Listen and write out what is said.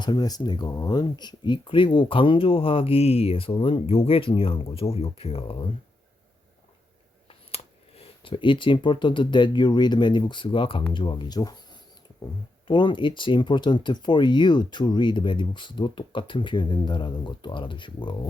설명했습니다. 이건. 그리고 강조하기에서는 요게 중요한 거죠. 요 표현. So, it's important that you read many books가 강조하기죠. 또는 it's important for you to read many books도 똑같은 표현이 된다라는 것도 알아두시고요.